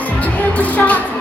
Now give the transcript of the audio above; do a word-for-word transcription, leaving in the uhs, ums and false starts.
เรียกว่าชอบ